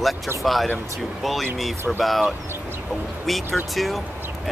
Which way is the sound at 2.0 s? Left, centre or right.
Centre.